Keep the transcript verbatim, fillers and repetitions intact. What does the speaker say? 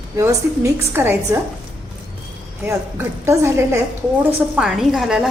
व्यवस्थित मिक्स करायचं. हे घट्ट झालेलं आहे, थोडंसं पाणी घालायला.